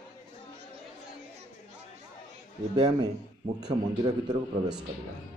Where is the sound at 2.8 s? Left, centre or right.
Centre.